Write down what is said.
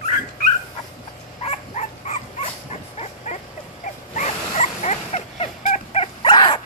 (no speech)